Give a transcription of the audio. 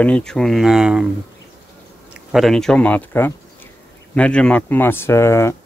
Fără nicio matcă. Mergem acum să